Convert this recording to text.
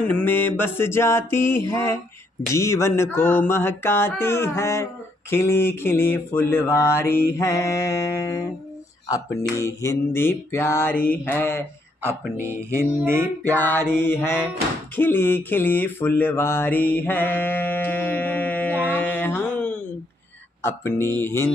में बस जाती है, जीवन को महकाती है, खिली खिली फुलवारी है। अपनी हिंदी प्यारी है, अपनी हिंदी प्यारी है, खिली खिली फुलवारी है। हाँ, अपनी हिंदी।